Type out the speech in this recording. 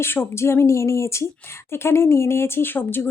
সবজি আমি নিয়ে নিয়েছি। এখানে নিয়ে নিয়েছি সবজিগুলো।